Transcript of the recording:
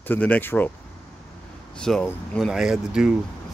to the next rope. So when I had to do